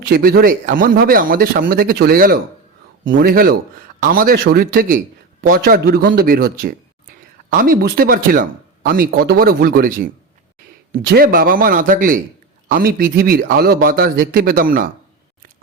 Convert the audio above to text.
চেপে ধরে এমনভাবে আমাদের সামনে থেকে চলে গেল, মনে হলো আমাদের শরীর থেকে পচা দুর্গন্ধ বের হচ্ছে। আমি বুঝতে পারছিলাম আমি কত বড় ভুল করেছি। যে বাবা মা না থাকলে আমি পৃথিবীর আলো বাতাস দেখতে পেতাম না।